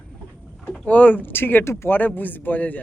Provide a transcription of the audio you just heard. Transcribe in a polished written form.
ও ঠিক একটু পরে বোঝা যায়।